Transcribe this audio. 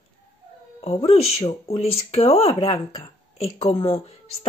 O bruxo ulisqueou a Branca e, como.